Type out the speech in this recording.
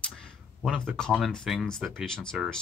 One of the common things that patients are